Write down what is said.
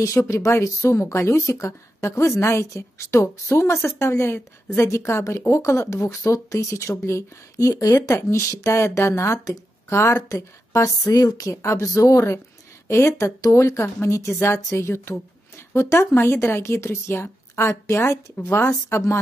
Еще прибавить сумму Галюсика, так вы знаете, что сумма составляет за декабрь около 200 тысяч рублей. И это не считая донаты, карты, посылки, обзоры. Это только монетизация YouTube. Вот так, мои дорогие друзья, опять вас обманули.